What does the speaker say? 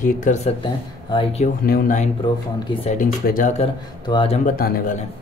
ठीक कर सकते हैं iQOO Neo 9 Pro phone की सेटिंग्स पे जाकर, तो आज हम बताने वाले हैं।